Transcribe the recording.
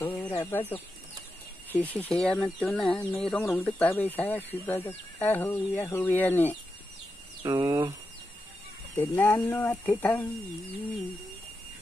Ra·bajok. Sisi sea matuna merong rongdikbabe saya sibajok. Aho ia ho iani. Oh. Tenano atitang.